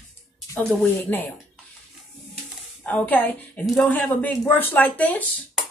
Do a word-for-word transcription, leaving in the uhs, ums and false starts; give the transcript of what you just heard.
of the wig now. Okay, if you don't have a big brush like this,